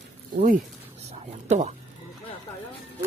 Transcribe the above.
Uy, sayang to ah.